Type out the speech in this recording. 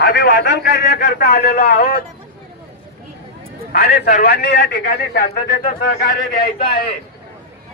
अभिवादन करण्याकरता आलेलो आहोत आणि सर्वांनी या ठिकाणी शांततेचं सहकार्य द्यायचं आहे.